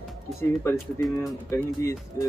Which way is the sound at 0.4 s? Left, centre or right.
Centre.